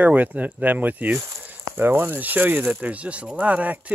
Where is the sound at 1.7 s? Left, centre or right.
Right.